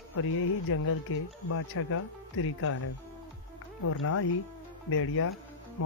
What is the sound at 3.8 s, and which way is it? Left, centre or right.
Speech, left.